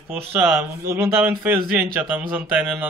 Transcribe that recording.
Puszczałem, oglądałem twoje zdjęcia tam z anteny na